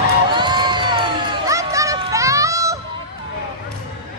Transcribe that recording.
That's not a foul!